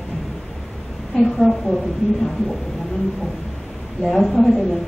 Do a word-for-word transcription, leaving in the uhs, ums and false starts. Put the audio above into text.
ให้ครอบครัวเป็นพื้นฐานที่อบอุ่นและมั่นคง แล้วค่อยเจริญ